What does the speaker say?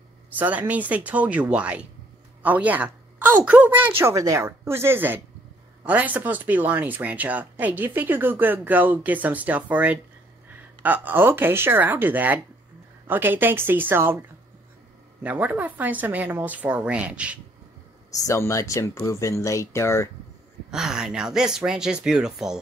So that means they told you why. Oh, yeah. Oh, cool ranch over there. Whose is it? Oh, that's supposed to be Lonnie's ranch. Hey, do you think you could go get some stuff for it? Okay, sure, I'll do that. Okay, thanks, Seasalt. Now, where do I find some animals for a ranch? So much improving later. Ah, now this ranch is beautiful.